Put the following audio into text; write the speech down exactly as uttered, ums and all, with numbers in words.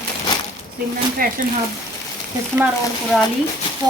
Simran fashion hub, Sisma road, Kurali.